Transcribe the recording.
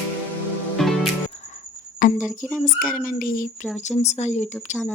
అందరికీ నమస్కారం అండి. ప్రవచన్స్ వాళ్ళ యూట్యూబ్ ఛానల్.